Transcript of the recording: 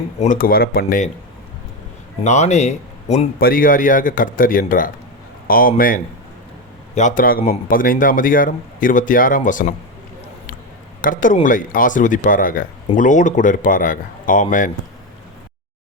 உனக்கு வரப்பண்ணேன். நானே உன் பரிகாரியாக கர்த்தர் என்றார். ஆமேன். யாத்திராகமம் 15ஆம் அதிகாரம் 26ஆம் வசனம். கர்த்தர் உங்களை ஆசீர்வதிப்பாராக, உங்களோடு கூட இருப்பாராக. ஆமேன்.